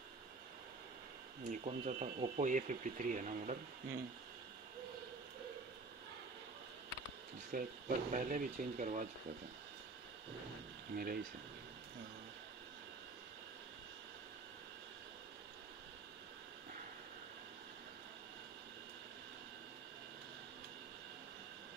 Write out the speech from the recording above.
ये कौन सा था? Oppo A53 है ना मॉडल? इसका एक बार पहले भी चेंज करवा चुका था मेरे ही से। हाँ।